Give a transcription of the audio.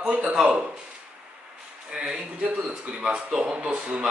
こういったタオル、インクジェットで作りますと本当数万。